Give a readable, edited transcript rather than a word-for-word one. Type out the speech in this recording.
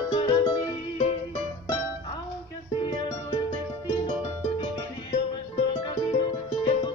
Para mí, aunque así el destino dividió nuestro camino.